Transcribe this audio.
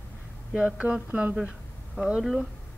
Your account number، هقول له.